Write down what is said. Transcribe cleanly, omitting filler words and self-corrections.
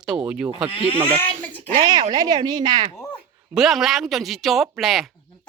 ตู้อยู่ ข่อยผิดหม่องใด แล้ว และเดี๋ยวนี้นะ โอ้ย เบื้องหลังจนสิจบแหละ น้ำต